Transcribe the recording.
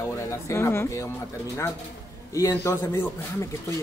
Hora de la cena, porque íbamos a terminar. Y entonces me dijo, espérame que estoy.